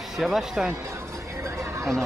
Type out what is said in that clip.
Beneficia bastante.